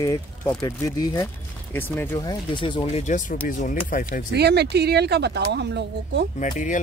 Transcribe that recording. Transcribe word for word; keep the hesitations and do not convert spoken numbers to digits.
एक पॉकेट भी दी है इसमें जो है। This is only just rupees only five five zero. भैया मटेरियल का बताओ हम लोगों को। मटेरियल।